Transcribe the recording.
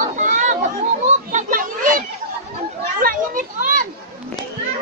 Ulah init on.